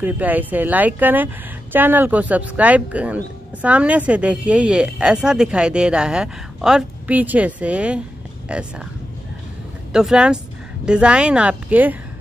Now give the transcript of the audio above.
कृपया इसे लाइक करें, चैनल को सब्सक्राइब। सामने से देखिए ये ऐसा दिखाई दे रहा है और पीछे से ऐसा। तो फ्रेंड्स, डिज़ाइन आपके।